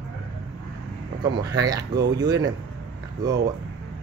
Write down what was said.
Nó có một hai Argo ở dưới anh em, Argo.